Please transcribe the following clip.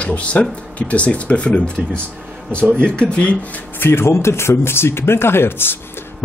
Schluss, gibt es nichts mehr Vernünftiges. Also irgendwie 450 Megahertz.